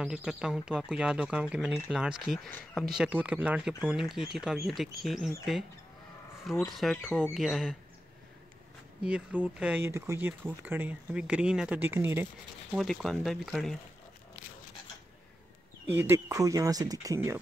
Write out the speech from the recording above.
करता हूँ तो आपको याद होगा कि मैंने प्लांट्स की अपनी शहतूत के प्लांट की प्रूनिंग की थी। तो अब ये देखिए इन पे फ्रूट सेट हो गया है। ये फ्रूट है, ये देखो ये फ्रूट खड़े हैं, अभी ग्रीन है तो दिख नहीं रहे, वो देखो अंदर भी खड़े हैं, ये देखो यहाँ से दिखेंगे।